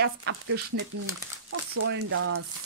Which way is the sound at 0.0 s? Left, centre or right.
Right.